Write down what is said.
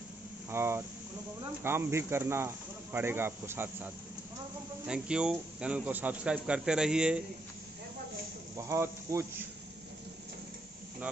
और काम भी करना पड़ेगा आपको साथ साथ। Thank you. Channel को सब्सक्राइब करते रहिए। बहुत कुछ।